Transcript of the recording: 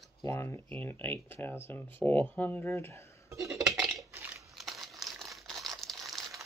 1 in 8,400.